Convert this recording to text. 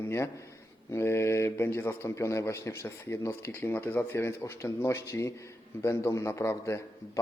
Mnie będzie zastąpione właśnie przez jednostki klimatyzacji, a więc oszczędności będą naprawdę